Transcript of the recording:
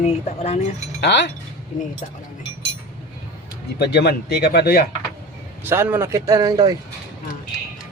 Kinita ko lang niya. Ha? Kinita ko lang niya. Di pa diamante ka pa doya. Saan mo nakita na doy? Ah.